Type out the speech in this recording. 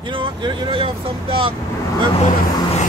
You know, you have some dog.